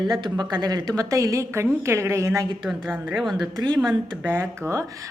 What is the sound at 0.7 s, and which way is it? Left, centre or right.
A woman's voice, right.